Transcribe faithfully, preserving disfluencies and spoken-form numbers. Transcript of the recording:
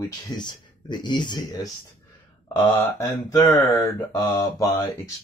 Which is the easiest. Uh, and third, uh, by